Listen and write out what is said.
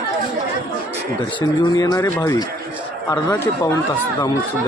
दर्शन घेऊन येणारे भाविक अर्धा ते पाऊण तास.